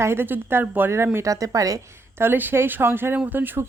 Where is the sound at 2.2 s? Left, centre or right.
Right.